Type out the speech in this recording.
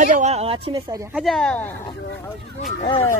가자, 와. 아침 햇살이야. 가자. 예.